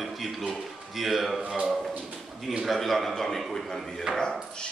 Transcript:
Titlu din Intravilana doamnei Coihan Viera.